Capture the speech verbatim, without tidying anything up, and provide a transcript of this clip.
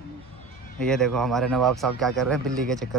ये देखो हमारे नवाब साहब क्या कर रहे हैं बिल्ली के चक्कर।